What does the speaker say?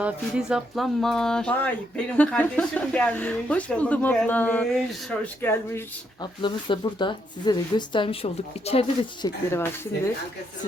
Filiz ablam var. Vay, benim kardeşim gelmiş. Canım Hoş buldum abla. Gelmiş, hoş gelmiş. Ablamız da burada, size de göstermiş olduk. İçeride de çiçekleri var şimdi.